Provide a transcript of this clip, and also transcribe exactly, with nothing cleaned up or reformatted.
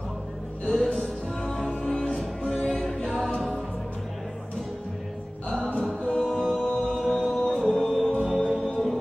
This town is a graveyard. I'm a ghost.